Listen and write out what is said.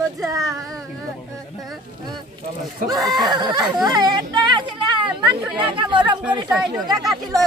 একটাই আছিলে, ইমান ধুনীয়াকে মৰম কৰি থয়, এনেকুৱা কাটি লৈ।